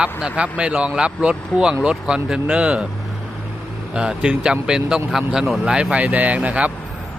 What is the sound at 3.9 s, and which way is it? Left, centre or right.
Speech, centre.